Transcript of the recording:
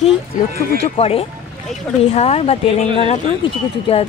লক্ষ্মী পুজো করে। বিহার বা তেলেঙ্গানাতেও কিছু কিছু জায়গায়।